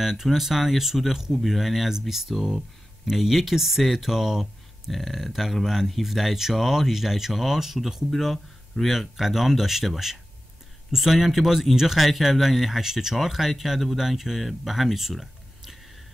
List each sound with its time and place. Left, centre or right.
0.0 s speech: centre